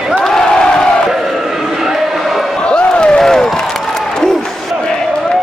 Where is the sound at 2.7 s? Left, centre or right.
Centre.